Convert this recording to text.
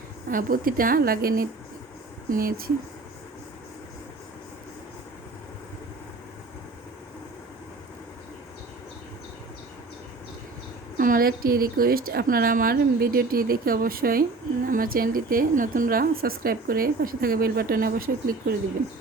পুঁতিটা লাগিয়ে নিয়েছি। আমার একটি রিকোয়েস্ট, আপনারা আমার ভিডিওটি দেখে অবশ্যই আমার চ্যানেলটিতে নতুনরা সাবস্ক্রাইব করে পাশে থাকা বেল বাটনে অবশ্যই ক্লিক করে দিবেন।